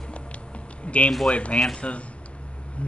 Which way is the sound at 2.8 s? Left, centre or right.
Left.